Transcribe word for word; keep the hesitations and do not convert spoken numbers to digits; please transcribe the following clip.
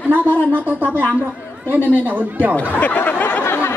नभएर नत्र तपाईँ हाम्रो टेने मेने हुन्थ्यो।